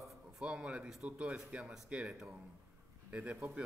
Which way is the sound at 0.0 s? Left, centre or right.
Centre.